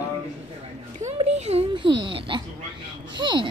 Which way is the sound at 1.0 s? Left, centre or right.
Right.